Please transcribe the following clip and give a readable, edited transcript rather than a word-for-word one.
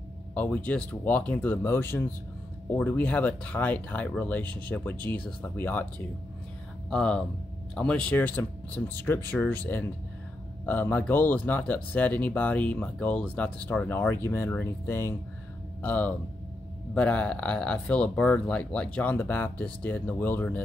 Are we just walking through the motions, or do we have a tight, tight relationship with Jesus like we ought to? I'm going to share some scriptures, and my goal is not to upset anybody. My goal is not to start an argument or anything. But I feel a burden like John the Baptist did in the wilderness.